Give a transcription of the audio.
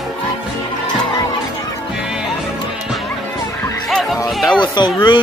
That was so rude.